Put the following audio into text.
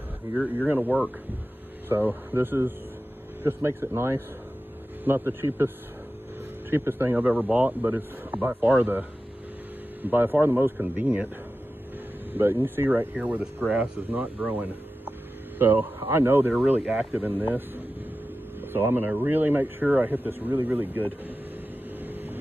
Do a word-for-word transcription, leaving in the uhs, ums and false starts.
You're, you're gonna work. So this is just makes it nice. Not the cheapest, cheapest thing I've ever bought, but it's by far the, by far the most convenient. But you can see right here where this grass is not growing. So I know they're really active in this. So I'm gonna really make sure I hit this really, really good.